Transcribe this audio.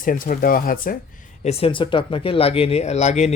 Sensor দেওয়া আছে, এই সেন্সরটা আপনাকে লাগিয়ে।